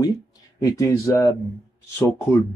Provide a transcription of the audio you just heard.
It is a so-called